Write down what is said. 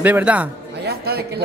De verdad. Allá está de qué.